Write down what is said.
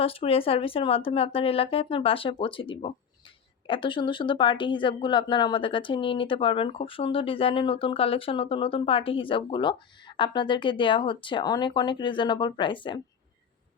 Courier সার্ভিসের মাধ্যমে আপনার এলাকায় আপনার বাসায় পৌঁছে দিব। এত সুন্দর সুন্দর পার্টি হিজাবগুলো আপনারা আমাদের কাছে নিয়ে নিতে পারবেন। খুব সুন্দর ডিজাইনের নতুন কালেকশন, নতুন নতুন পার্টি হিজাবগুলো আপনাদেরকে দেওয়া হচ্ছে অনেক অনেক রিজনেবল প্রাইসে।